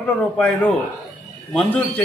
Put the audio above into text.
రూపాయలు మంజూరు.